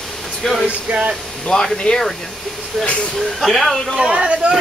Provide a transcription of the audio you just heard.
Let's go, Scott. Blocking the air again. Get out of the door. Get out of the door.